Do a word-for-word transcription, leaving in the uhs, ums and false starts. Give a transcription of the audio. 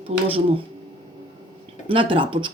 Положимо на трапочку.